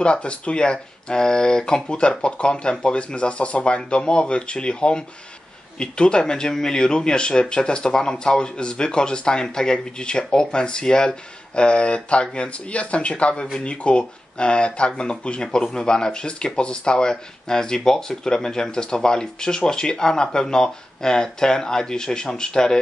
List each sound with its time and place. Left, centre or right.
0.0 s speech: left